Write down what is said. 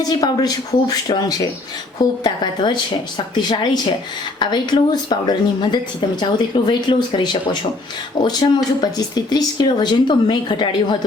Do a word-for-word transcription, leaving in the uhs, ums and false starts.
જે પાવડર છે ખૂબ સ્ટ્રોંગ છે, ખૂબ તાકાતવર છે, શક્તિશાળી છે. આ વેઇટ લોસ પાવડરની મદદથી તમે ચાહો તેટલું વેઇટ લોસ કરી શકો છો. ઓછામાં ઓછું પચીસથી ત્રીસ કિલો વજન તો મેં ઘટાડ્યું હતું.